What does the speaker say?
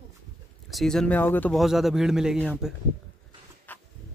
Season में आओगे तो बहुत ज़्यादा भीड़ मिलेगी यहाँ पे।